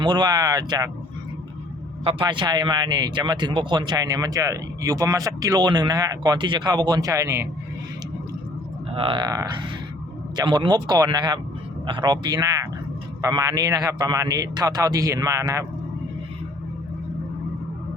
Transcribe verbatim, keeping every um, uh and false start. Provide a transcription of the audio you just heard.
มมติว่าจาก พระพาชัยมาเนี่ยจะมาถึงประโคนชัยเนี่ยมันจะอยู่ประมาณสักกิโลหนึ่งนะฮะก่อนที่จะเข้าประโคนชัยนี่ เอ่อ จะหมดงบก่อนนะครับอ่ะรอปีหน้าประมาณนี้นะครับ ประมาณนี้เท่าเท่าที่เห็นมานะครับ